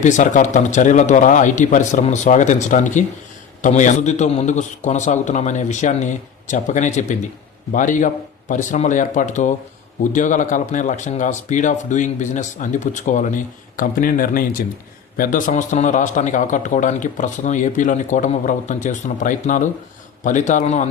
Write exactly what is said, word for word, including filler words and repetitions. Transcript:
సర్కార్ తన చర్యల ద్వారా IT పరిశ్రమను స్వాగతించడానికి తాము శుద్ధితో ముందుకు కొనసాగుతున్నామనే విషయాన్ని చెప్పకనే చెప్పింది. భారీగా పరిశ్రమల ఏర్పాటుతో ఉద్యోగాల కల్పనే లక్ష్యంగా speed of doing business అందిపుచ్చుకోవాలని company నిర్ణయించింది. పెద్ద సంస్థలను రాష్ట్రానికి ఆకట్టుకోవడానికి ప్రస్తుతం ఏపీలోని కూటమి ప్రభుత్వం చేస్తున్న ప్రయత్నాలు ఫలితాలను.